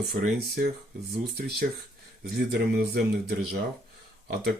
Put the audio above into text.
Конференціях, зустрічах з лідерами іноземних держав, а також.